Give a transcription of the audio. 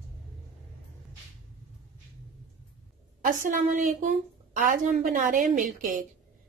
अस्सलाम वालेकुम। आज हम बना रहे हैं मिल्क केक।